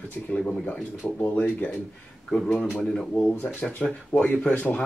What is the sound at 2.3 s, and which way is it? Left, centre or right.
Speech, centre.